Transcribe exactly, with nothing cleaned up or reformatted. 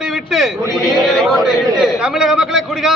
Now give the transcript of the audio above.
விட்டு தமிழக மக்களை குடிகா.